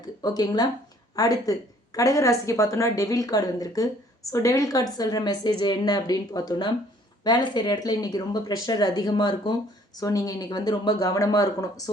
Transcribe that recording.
ஓகேங்களா? அடுத்து கடகராசிக்கு பார்த்தோன்னா டெவில் கார்டு வந்திருக்கு. So devil card சொல்கிற மெசேஜ் என்ன அப்படின்னு பார்த்தோன்னா, வேலை செய்கிற இடத்துல இன்றைக்கி ரொம்ப ப்ரெஷர் அதிகமாக இருக்கும். ஸோ நீங்கள் இன்றைக்கி வந்து ரொம்ப கவனமாக இருக்கணும். ஸோ.